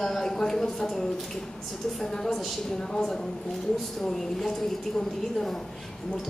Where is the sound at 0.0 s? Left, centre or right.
Centre.